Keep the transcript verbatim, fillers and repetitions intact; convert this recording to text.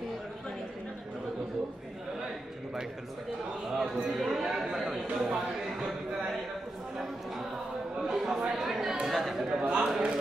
चलो बाइट कर लो।